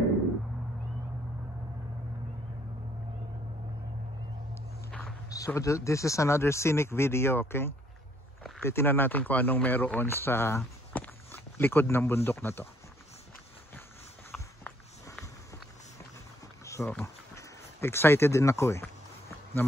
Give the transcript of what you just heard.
So this is another scenic video, okay? Titingnan natin kung anong meron sa likod ng bundok na to. So, excited din ako eh. Na